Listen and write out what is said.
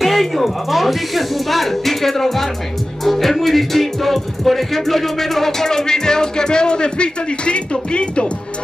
No dije fumar, dije drogarme. Es muy distinto. Por ejemplo, yo me drogo con los videos que veo de freestyle distinto, quinto.